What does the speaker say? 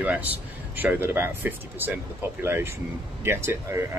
US show that about 50% of the population get it.